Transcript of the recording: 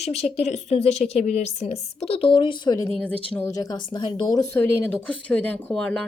Şimşekleri üstünüze çekebilirsiniz. Bu da doğruyu söylediğiniz için olacak aslında. Hani doğru söyleyeni dokuz köyden kovarlar.